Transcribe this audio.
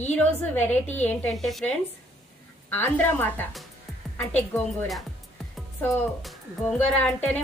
ఈరోజు వెరైటీ ఏంటంటే ఫ్రెండ్స్, ఆంధ్ర మాత అంటే గోంగూర. సో గోంగూర అంటేనే